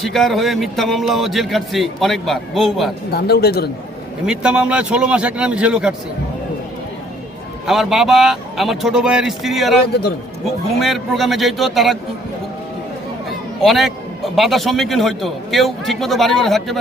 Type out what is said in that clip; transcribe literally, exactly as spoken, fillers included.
শিকার হয়ে মিথ্যা মামলা ও জেল খাটছি অনেকবার, বহুবার। ধানটা উঠে ধরেন। মিথ্যা মামলায় ষোলো মাস একটা আমি জেলও খাটছি। আমার বাবা, আমার ছোট ভাইয়ের স্ত্রী, এরা ধরেন। গু- গুমের প্রোগ্রামে যেত, তারা অনেক বাধার সম্মুখীন হইতো, কেউ ঠিকমতো বাড়ি ঘরে থাকতে পারে।